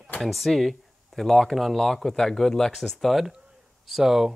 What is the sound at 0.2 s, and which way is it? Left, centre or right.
Speech, centre.